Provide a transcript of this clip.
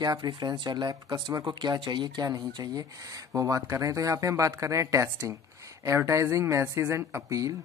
क्या प्रेफरेंस चल रहा है, कस्टमर को क्या चाहिए क्या नहीं चाहिए, वो बात कर रहे हैं। तो यहाँ पे हम बात कर रहे हैं testing, advertising message and appeal.